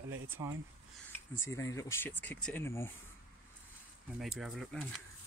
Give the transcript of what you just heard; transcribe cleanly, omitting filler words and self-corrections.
A later time and see if any little shits kicked it in them all. And maybe have a look then.